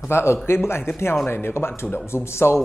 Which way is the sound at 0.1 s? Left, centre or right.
Left.